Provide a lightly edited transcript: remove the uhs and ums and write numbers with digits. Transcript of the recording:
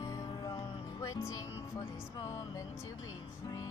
We're only waiting for this moment to be free.